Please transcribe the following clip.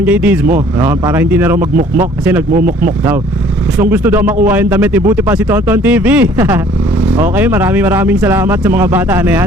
Kay Dizmo, no, para hindi na raw magmukmok kasi nagmumukmok daw. Gustong gusto daw makuha yung damit, ibuti pa si Tonton TV. Okay, maraming maraming salamat sa mga bata na yan.